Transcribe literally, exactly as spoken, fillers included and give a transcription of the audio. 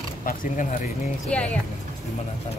Vaksin kan hari ini sudah Iya, iya. Gimana tanggapan?